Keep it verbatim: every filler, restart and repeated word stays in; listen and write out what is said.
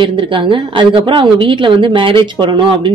இருந்திருக்காங்க. அதுக்கப்புறம் அவங்க வீட்டுல வந்து மேரேஜ் பண்ணணும் அப்படின்னு.